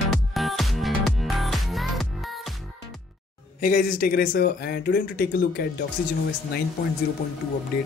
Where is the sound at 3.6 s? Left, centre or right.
Left.